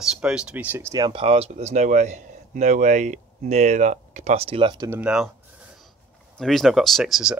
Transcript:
Supposed to be 60 amp hours, but there's no way near that capacity left in them now. The reason I've got six is